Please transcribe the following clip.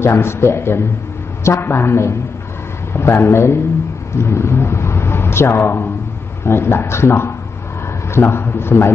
ចាំស្ទាក់ចឹង ចាប់បានមែន បានមែន ចងហើយដាក់ខ្នោះ ខ្នោះសម័យ។